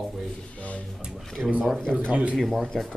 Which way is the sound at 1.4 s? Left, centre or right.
Centre.